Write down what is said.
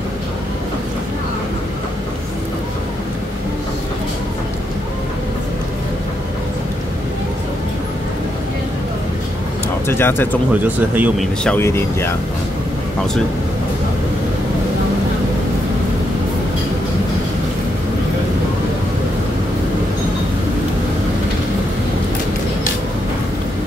好，这家在中和就是很有名的宵夜店家，好吃。